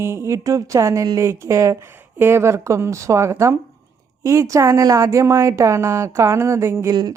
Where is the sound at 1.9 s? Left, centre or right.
Right.